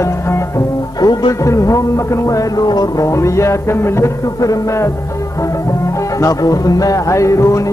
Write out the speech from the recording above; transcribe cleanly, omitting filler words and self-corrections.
وقلت لهم ما كان والو، الرومية كملت وفرمات، ناضوا ثم عايروني.